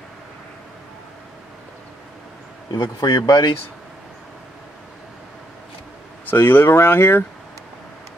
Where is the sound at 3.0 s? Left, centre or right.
Left.